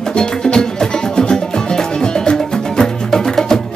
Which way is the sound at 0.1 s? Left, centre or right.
Centre.